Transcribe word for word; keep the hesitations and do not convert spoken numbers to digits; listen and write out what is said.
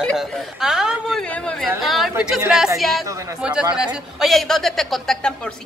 Ah, muy bien, muy bien. ¿Sale? Un Ay, muchas pequeño gracias. detallito de nuestra parte. Muchas gracias. Oye, ¿y dónde te contactan por si